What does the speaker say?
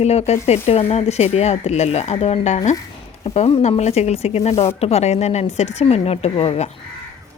എന്തെങ്കിലുമൊക്കെ തെറ്റ് വന്നാൽ അത് ശരിയാവത്തില്ലല്ലോ. അതുകൊണ്ടാണ്. അപ്പം നമ്മൾ ചികിത്സിക്കുന്ന ഡോക്ടർ പറയുന്നതിനനുസരിച്ച് മുന്നോട്ട് പോവുക.